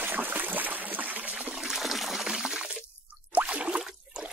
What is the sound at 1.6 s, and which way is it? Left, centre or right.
Toilet flush, centre.